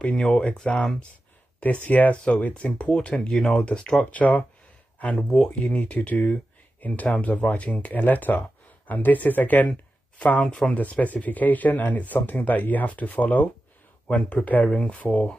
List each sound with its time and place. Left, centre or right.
0.1 s speech: centre
1.9 s speech: left
4.0 s speech: left
4.9 s a sound: left
5.5 s speech: left